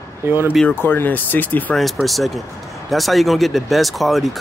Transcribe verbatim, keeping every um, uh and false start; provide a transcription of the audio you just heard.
You wanna be recording in sixty frames per second. That's how you're gonna get the best quality.